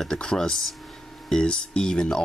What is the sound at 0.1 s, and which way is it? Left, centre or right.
Speech, centre.